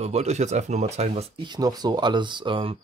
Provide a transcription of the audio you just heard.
Wollte euch jetzt einfach nur mal zeigen, was ich noch so alles